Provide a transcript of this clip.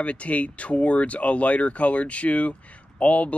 Gravitate towards a lighter colored shoe. All